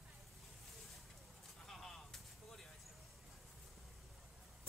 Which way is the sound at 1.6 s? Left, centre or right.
Centre.